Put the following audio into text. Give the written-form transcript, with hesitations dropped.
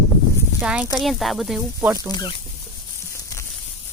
ચાય કરીએ ને તો આ બધું ઉપડતું જાય.